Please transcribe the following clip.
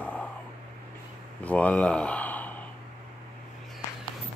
Voila.